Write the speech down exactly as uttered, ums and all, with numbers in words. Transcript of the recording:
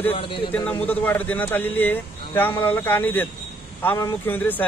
त्यांना मुदतवाढ देण्यात आलेली आहे, त्या आम्हाला का नाही देत? आम्हाला मुख्यमंत्री साहेब.